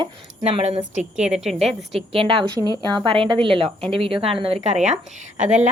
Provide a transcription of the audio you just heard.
നമ്മളൊന്ന് സ്റ്റിക്ക് ചെയ്തിട്ടുണ്ട്. ഇത് സ്റ്റിക്ക് ചെയ്യേണ്ട ആവശ്യം ഇനി പറയേണ്ടതില്ലല്ലോ, എന്റെ വീഡിയോ കാണുന്നവർക്കറിയാം. അതല്ല.